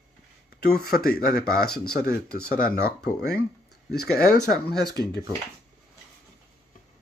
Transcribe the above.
Du fordeler det bare sådan, så der er nok på, ikke? Vi skal alle sammen have skinke på.